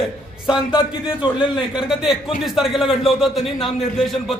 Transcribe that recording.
सांगतात की ते जोडलेलं नाही, कारण का ते 29 तारखेला घडलं होतं. त्यांनी नामनिर्देशन पत्र.